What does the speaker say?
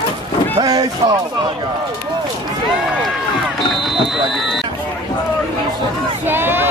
Pace. Oh my God.